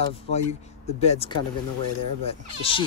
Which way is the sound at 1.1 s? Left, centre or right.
Left.